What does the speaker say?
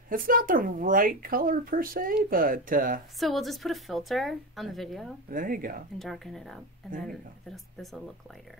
It's not the right color per se, but... So we'll just put a filter on the video. There you go. And darken it up, and then this will look lighter.